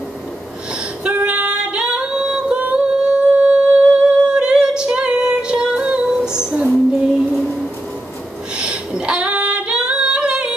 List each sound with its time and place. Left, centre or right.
1.0 s female singing: centre
7.2 s music: centre
8.5 s female singing: centre